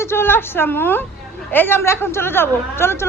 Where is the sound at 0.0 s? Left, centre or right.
Centre.